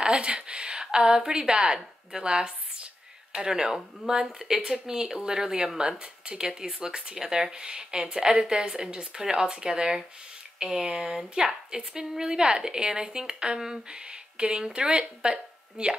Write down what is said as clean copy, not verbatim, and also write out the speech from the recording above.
Pretty bad the last, I don't know, month. It took me literally a month to get these looks together and to edit this and just put it all together. And yeah, it's been really bad, and I think I'm getting through it, but yeah.